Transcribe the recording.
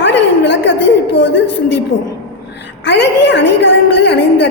பாடலின் விளக்கத்தை இப்போது சிந்திப்போம். அழகிய அணிகலன்களை அணிந்த